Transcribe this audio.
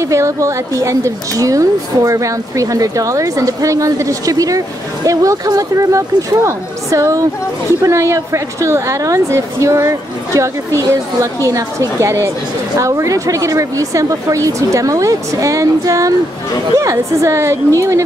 Available at the end of June for around $300, and depending on the distributor, it will come with a remote control. So keep an eye out for extra little add-ons if your geography is lucky enough to get it. We're going to try to get a review sample for you to demo it, and yeah, this is a new